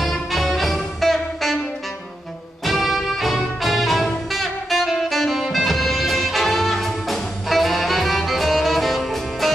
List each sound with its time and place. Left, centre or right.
0.0 s music: centre
2.6 s music: centre